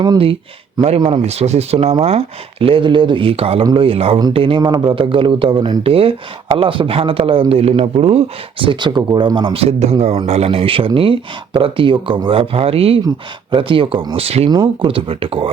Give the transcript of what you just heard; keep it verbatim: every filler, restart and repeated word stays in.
ఉంది. మరి మనం విశ్వసిస్తున్నామా? లేదు లేదు, ఈ కాలంలో ఇలా ఉంటేనే మనం బ్రతకగలుగుతామనంటే అల్లా సుబ్హానతల యందు వెళ్ళినప్పుడు శిక్షకు కూడా మనం సిద్ధంగా ఉండాలనే విషయాన్ని ప్రతి ఒక్క వ్యాపారి, ప్రతి ఒక్క ముస్లిము గుర్తుపెట్టుకోవాలి.